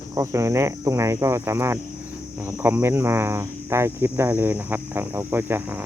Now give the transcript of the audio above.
ข้อเสนอแนะตรงไหนก็สามารถ คอมเมนต์มาใต้คลิปได้เลยนะครับ ทางเราก็จะหา